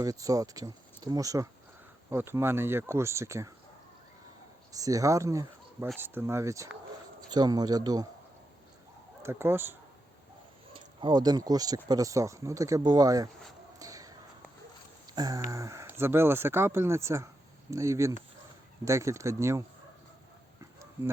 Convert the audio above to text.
100%. Тому що от в мене є кущики всі гарні, бачите, навіть в цьому ряду також. А один кущик пересох. Ну, таке буває. Забилася капельниця, і він декілька днів.